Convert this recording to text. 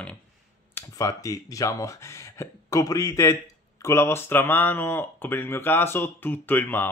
Infatti, diciamo, coprite con la vostra mano, come nel mio caso, tutto il mouse.